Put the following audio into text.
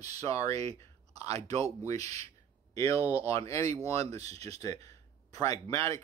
Sorry, I don't wish ill on anyone. This is just a pragmatic